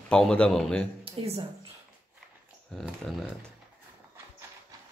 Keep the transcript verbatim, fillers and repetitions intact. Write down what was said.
Palma da mão, né? Exato. Ah, danado.